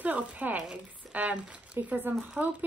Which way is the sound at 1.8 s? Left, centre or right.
Right.